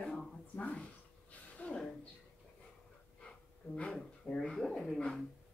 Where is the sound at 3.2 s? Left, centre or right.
Left.